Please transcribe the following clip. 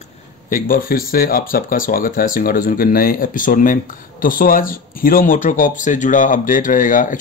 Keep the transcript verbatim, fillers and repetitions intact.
एक बार फिर से आप सबका स्वागत है सिंह ऑटो जोन के नए एपिसोड में। दोस्तों आज हीरो मोटोकॉर्प से जुड़ा अपडेट रहेगा।